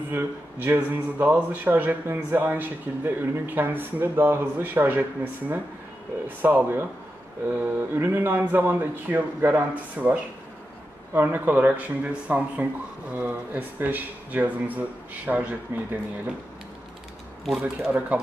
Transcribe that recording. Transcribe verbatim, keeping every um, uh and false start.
Cihazınızı daha hızlı şarj etmenizi, aynı şekilde ürünün kendisini de daha hızlı şarj etmesini sağlıyor. Ürünün aynı zamanda iki yıl garantisi var. Örnek olarak şimdi Samsung S beş cihazımızı şarj etmeyi deneyelim. Buradaki ara kablo